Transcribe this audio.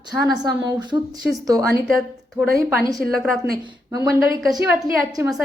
छान असा मऊसूत शिजतो आणि त्यात थोडंही पाणी शिल्लक राहत नाही. मग मंडळी, कशी वाटली आजची मसाले?